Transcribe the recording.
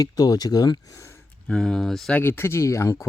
또 지금 싹이 트지 않고.